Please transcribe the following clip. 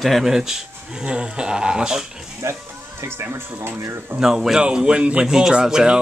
Damage. That takes damage for going near the No, when he drives out.